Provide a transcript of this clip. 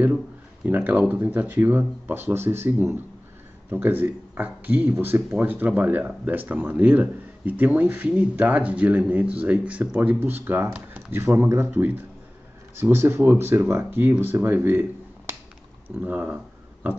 E naquela outra tentativa passou a ser segundo. Então, quer dizer, aqui você pode trabalhar desta maneira e tem uma infinidade de elementos aí que você pode buscar de forma gratuita. Se você for observar aqui, você vai ver na